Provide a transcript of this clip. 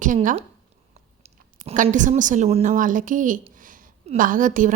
ముఖ్యంగా కంటి సమస్యలు ఉన్న వాళ్ళకి బాగా తీవ్ర.